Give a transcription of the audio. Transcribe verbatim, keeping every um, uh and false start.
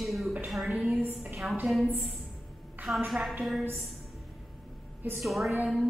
To attorneys, accountants, contractors, historians.